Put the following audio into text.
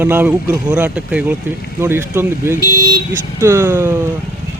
ನಾವು ಉಗ್ರ ಹೋರಾಟಕ್ಕೆ ಕೈಗೊಳ್ತೀವಿ. ನೋಡಿ, ಇಷ್ಟೊಂದು ಇಷ್ಟು.